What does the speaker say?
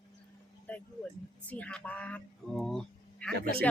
ได้อยู่ 4-5 บาท อ๋อ หาขึ้นแล้ว